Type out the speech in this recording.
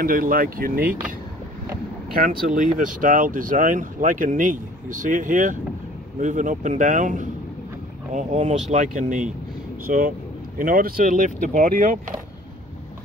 Of like unique cantilever style design, like a knee. You see it here, moving up and down, almost like a knee. So in order to lift the body up,